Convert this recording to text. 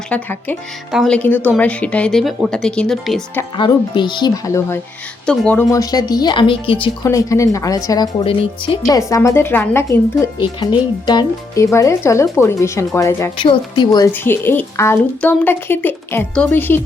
থাকে তাহলে কিন্তু তোমরা সেটাই দেবে, ওটাতে কিন্তু টেস্টটা আরও বেশি ভালো হয়। তো গরম মশলা দিয়ে আমি কিছুক্ষণ এখানে নাড়াচাড়া করে নিচ্ছি। ব্যাস, আমাদের রান্না কিন্তু এখানেই ডান। এবারে চলো পরিবেশন করা যাক। সত্যি বলছি, এই আলুর দমটা খেতে এত বেশি